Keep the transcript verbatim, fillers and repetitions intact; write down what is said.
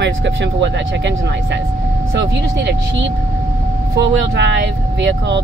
My description for what that check engine light says. So if you just need a cheap four-wheel drive vehicle.